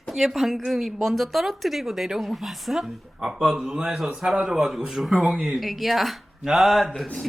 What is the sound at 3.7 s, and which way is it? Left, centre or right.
A man's voice, centre.